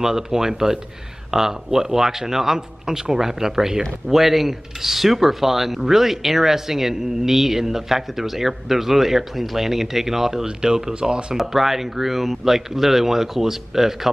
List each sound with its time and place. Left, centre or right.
0.0 s speech: centre
11.3 s speech: centre